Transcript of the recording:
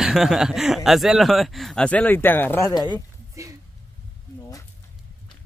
Hacelo, hacelo y te agarras de ahí. No.